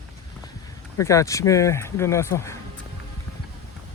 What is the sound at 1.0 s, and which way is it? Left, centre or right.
Speech, centre.